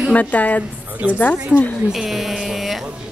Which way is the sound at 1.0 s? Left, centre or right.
Right.